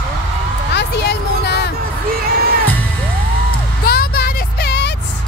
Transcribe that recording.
Ah, CL muna. Go, Baddest Bitch!